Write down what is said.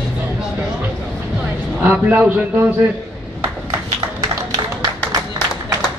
Aplauso entonces.